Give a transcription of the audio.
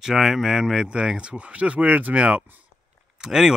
Giant man-made thing. It just weirds me out. Anyway.